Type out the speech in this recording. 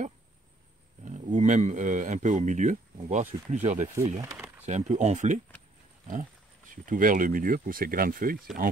ou même un peu au milieu. On voit sur plusieurs des feuilles, hein, c'est un peu enflé, hein, surtout vers le milieu pour ces grandes feuilles, c'est